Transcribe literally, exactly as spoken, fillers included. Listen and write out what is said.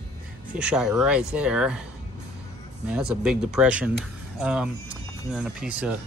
Fisheye right there. Man, that's a big depression. Um, and then a piece of